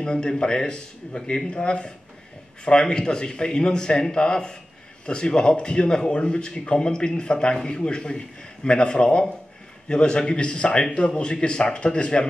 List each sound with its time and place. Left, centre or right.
0.0 s speech: left